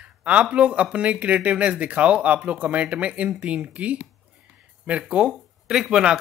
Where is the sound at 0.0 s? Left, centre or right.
Right.